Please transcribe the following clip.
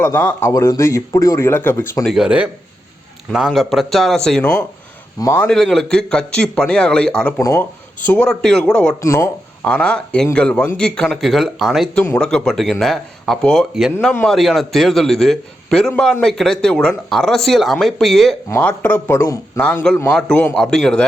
தான் அவர் வந்து இப்படி ஒரு இலக்கை ஃபிக்ஸ் பண்ணிக்காரு. நாங்கள் பிரச்சாரம் செய்யணும், மாநிலங்களுக்கு கட்சி பணியாளர்களை அனுப்பணும், சுவரொட்டிகள் கூட ஒட்டணும். ஆனால் எங்கள் வங்கி கணக்குகள் அனைத்தும் முடக்கப்பட்டிருக்கின்றன. அப்போது என்ன மாதிரியான தேர்தல் இது? பெரும்பான்மை கிடைத்தவுடன் அரசியல் அமைப்பையே மாற்றப்படும், நாங்கள் மாற்றுவோம் அப்படிங்கிறத.